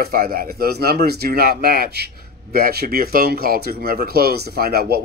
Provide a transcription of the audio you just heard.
Verify that. If those numbers do not match, that should be a phone call to whomever closed to find out what